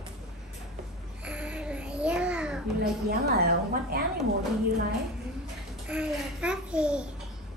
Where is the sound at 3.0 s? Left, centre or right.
Right.